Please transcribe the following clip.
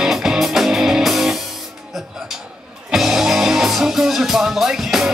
Some girls are fine like you.